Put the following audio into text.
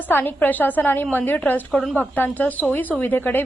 स्थानिक प्रशासन आणि मंदिर ट्रस्टकडून भक्तांच्या सोयी सुविधेकडे.